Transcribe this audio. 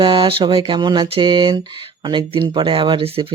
সবাই কেমন আছেন? অনেকদিন পরে আবার রেসিপি।